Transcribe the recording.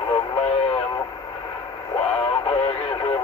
Man. Wild turkeys.